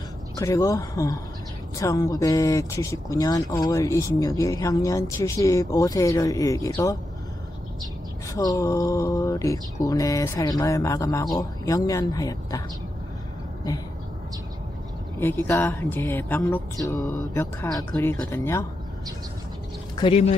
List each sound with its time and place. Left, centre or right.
0.4 s speech: centre
8.3 s speech: centre
15.1 s speech: centre
20.0 s speech: left